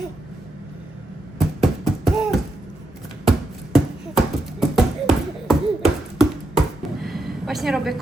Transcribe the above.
Właśnie robię.